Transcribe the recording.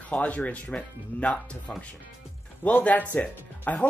Cause your instrument not to function. Well, that's it. I hope